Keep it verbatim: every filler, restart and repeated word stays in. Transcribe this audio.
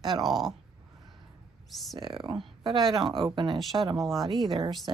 at all. So, but I don't open and shut them a lot either. So.